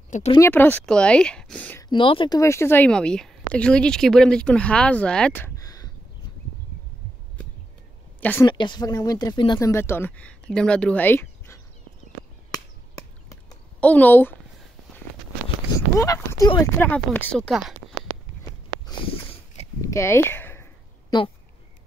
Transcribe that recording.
Tak první je prasklej. No, tak to bude ještě zajímavý. Takže, lidičky, budeme teď házet. Já se fakt neumím trefit na ten beton. Tak jdem na druhý. Oh no. Ty vole, tráva vysoká. OK. No.